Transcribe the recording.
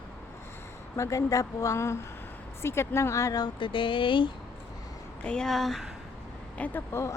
Maganda po ang sikat ng araw today. Kaya, eto po.